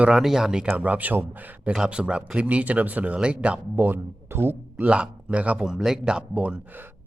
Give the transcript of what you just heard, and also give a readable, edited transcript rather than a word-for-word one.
ารณญาณในการรับชมนะครับสำหรับคลิปนี้จะนำเสนอเลขดับบนทุกหลักนะครับผมเลขดับบน